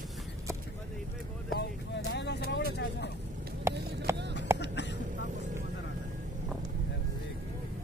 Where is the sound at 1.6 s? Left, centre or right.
Left.